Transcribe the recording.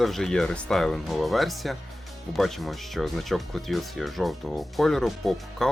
Це вже є рестайлингова версія. Ми бачимо, що значок Hot Wheels є жовтого кольору, Pop.